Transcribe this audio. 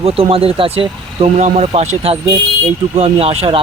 তোমাদের কাছে, তোমরা আমার পাশে থাকবে, এইটুকু আমি আশা।